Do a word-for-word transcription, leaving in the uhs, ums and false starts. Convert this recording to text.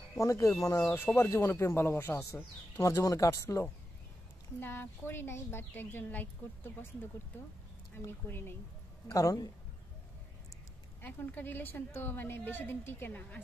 অনেকের মানে সবার জীবনে প্রেম ভালোবাসা আছে, তোমার জীবনে কাটছিল? না, করি নাই, বাট একজন লাইক করতো, পছন্দ করতো, আমি করি নাই। কারণ? এখনকার রিলেশন তো মানে বেশি দিন টিকে না।